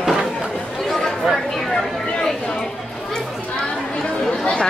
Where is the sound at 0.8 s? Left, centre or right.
Centre.